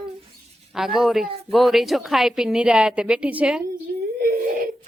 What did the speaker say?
આ ગૌરી, ગૌરી જો ખાઈ પી નિરાયતે બેઠી છે.